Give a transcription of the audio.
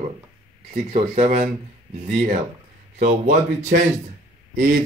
607 ZL. So what we changed is